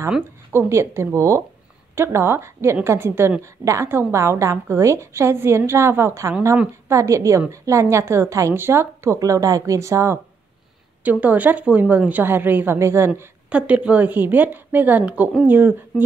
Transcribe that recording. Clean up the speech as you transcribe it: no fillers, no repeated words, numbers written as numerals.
Cung điện tuyên bố. Trước đó, Điện Kensington đã thông báo đám cưới sẽ diễn ra vào tháng 5 và địa điểm là nhà thờ Thánh George thuộc lâu đài Windsor. Chúng tôi rất vui mừng cho Harry và Meghan. Thật tuyệt vời khi biết Meghan cũng như